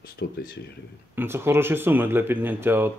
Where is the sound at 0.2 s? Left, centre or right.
Left.